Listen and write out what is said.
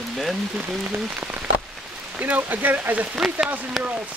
Men to do this? You know, again, as a 3,000-year-old